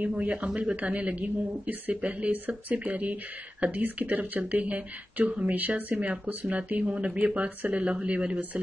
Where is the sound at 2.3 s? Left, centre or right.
Right.